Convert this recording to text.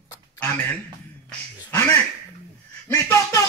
Amen. Amen. Mi toktok.